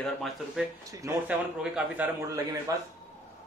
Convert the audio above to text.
500 रुपये। Note 7 pro के काफी सारे मॉडल लगे मेरे पास।